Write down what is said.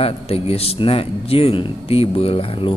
Tegesna jeung ti beulah.